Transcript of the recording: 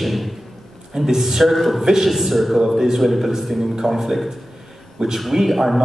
In this circle, vicious circle of the Israeli-Palestinian conflict, which we are